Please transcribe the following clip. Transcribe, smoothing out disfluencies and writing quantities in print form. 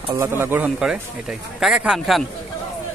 আল্লাহ তাআলা গ্রহণ করে, এটাই। কাকা খান খান।